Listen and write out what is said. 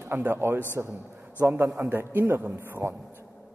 An der äußeren, sondern an der inneren Front.